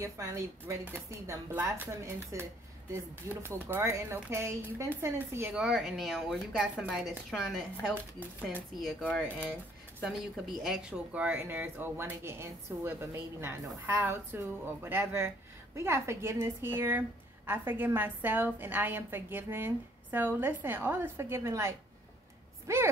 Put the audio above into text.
You're finally ready to see them blossom into this beautiful garden, okay? You've been tending to your garden now, or you got somebody that's trying to help you tend to your garden. Some of you could be actual gardeners or want to get into it, but maybe not know how to or whatever. We got forgiveness here. I forgive myself and I am forgiven. So listen, all is forgiven. Like, Spirit.